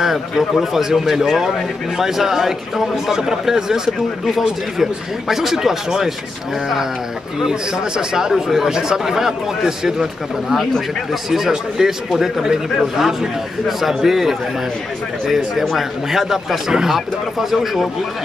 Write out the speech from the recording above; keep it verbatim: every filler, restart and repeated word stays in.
Procurou fazer o melhor, mas a, a equipe estava montada para a presença do, do Valdívia. Mas são situações é, que são necessárias, a gente sabe que vai acontecer durante o campeonato, a gente precisa ter esse poder também de improviso, saber é, ter, ter uma, uma readaptação rápida para fazer o jogo.